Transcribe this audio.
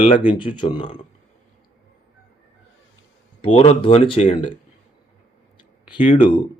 పెల్లగించుచున్నాను. బూరధ్వని చేయండి. కీడు.